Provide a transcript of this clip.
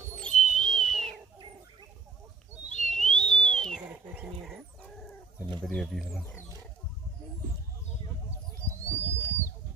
So is that a 40 meter? Getting a video of you them.